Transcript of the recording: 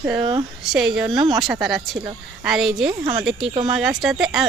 তো সেই জন্য মশা তাড়াচ্ছিল। আর এই যে আমাদের টিকোমা গাছটাতে,